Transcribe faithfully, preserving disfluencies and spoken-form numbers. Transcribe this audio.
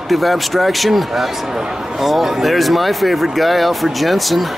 Abstraction. Absolutely. Oh, there's my favorite guy, Alfred Jensen.